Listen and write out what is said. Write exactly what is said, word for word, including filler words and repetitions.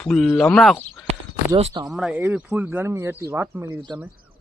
ફૂલ હમણાં જસ્ટ હમણાં એવી ફૂલ ગરમી હતી, વાત મળી તમે.